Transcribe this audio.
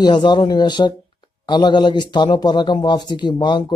हजारों निवेशक अलग अलग स्थानों पर रकम वापसी की मांग को।